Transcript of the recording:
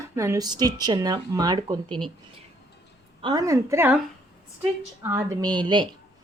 ನಾನು ಸ್ಟಿಚ್ಚನ್ನು ಮಾಡ್ಕೊತೀನಿ. ಆನಂತರ ಸ್ಟಿಚ್ ಆದಮೇಲೆ.